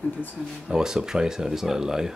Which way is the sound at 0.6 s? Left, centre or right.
Centre.